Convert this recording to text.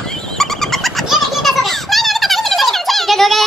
ये देखिए 10 हो गए। हो गए।